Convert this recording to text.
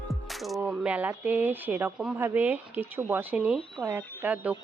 তো মেলাতে সেরকমভাবে কিছু বসেনি, কয়েকটা।